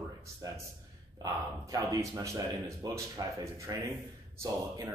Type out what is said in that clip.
That's Cal Dietz mentioned that in his books, Triphasic Training. So in our